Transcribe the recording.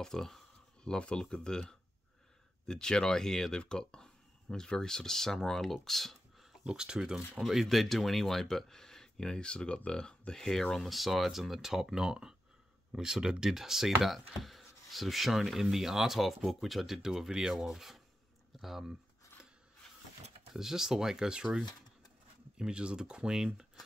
Love the look of the Jedi here. They've got these very sort of samurai looks to them. I mean, they do anyway, but you know, you sort of got the hair on the sides and the top knot. We sort of did see that sort of shown in the Artov book, which I did do a video of. So it's just the way it goes through. Images of the Queen.